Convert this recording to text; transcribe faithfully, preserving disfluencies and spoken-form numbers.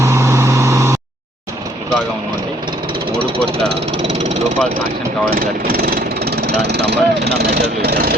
విభాగం నుండి మూడు కోట్ల రూపాయలు శాంక్షన్ కావడం జరిగింది. దానికి సంబంధించిన మెటీరియల్.